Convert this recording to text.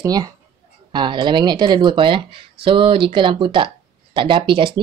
Sini lah. Dalam magnet tu ada dua coil lah. So jika lampu tak ada api kat sini.